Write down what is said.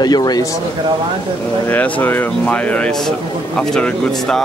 Your race? Yeah, so my race after a good start.